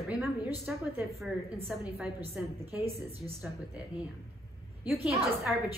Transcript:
Remember, you're stuck with it for, in 75% of the cases, you're stuck with that hand. You can't just arbitrarily.